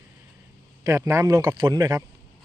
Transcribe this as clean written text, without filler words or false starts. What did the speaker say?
ประหยัดน้ำรวมกับฝนด้วยครับ